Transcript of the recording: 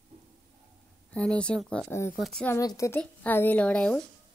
അതിനുശേഷം കുറച്ച് സമയം എടുത്തിട്ട് അത് ലോഡാവും.